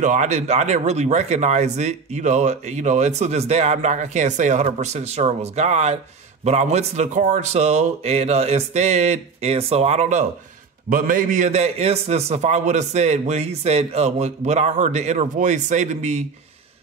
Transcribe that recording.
I didn't really recognize it, and to this day, I can't say 100% sure it was God, but I went to the card show and instead, and so I don't know. But maybe in that instance, if I would have said, when he said, when I heard the inner voice say to me,